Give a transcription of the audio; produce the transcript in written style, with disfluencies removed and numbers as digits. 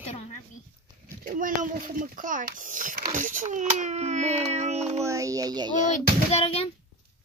They don't hurt me. It went over from a car. Wait, do that again.